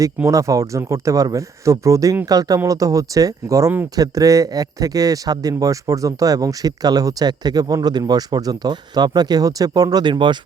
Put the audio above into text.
মুনাফা অর্জন করতে পারবেন। তো ব্রুডিং কালটা মূলত হচ্ছে গরম ক্ষেত্রে 1 থেকে 7 দিন বয়স পর্যন্ত এবং শীতকালে হচ্ছে 1 থেকে 15 দিন বয়স পর্যন্ত। তো আপনাকে হচ্ছে 15 দিন বয়স।